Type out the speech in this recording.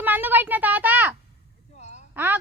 మందు పట్టిన తాత.